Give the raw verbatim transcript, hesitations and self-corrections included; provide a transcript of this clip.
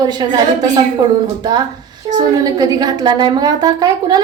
वर्ष झाली तसाच पडून होता. सोनूने कधी घातला नाही. मग आता काय कुणाला.